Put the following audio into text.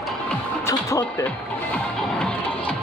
ちょっと待って。